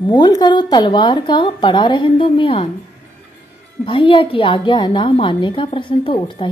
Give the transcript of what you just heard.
मोल करो तलवार का, पड़ा रहन दो म्यान। भैया की आज्ञा ना मानने का प्रश्न तो उठता।